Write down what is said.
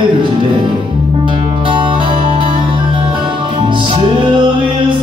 Later today. Sylvia's.